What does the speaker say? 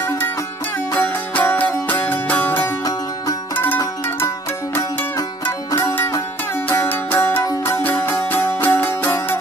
(no speech)